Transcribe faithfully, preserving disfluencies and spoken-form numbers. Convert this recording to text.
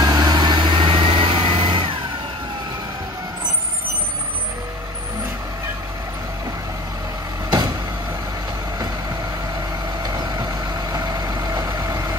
(no speech)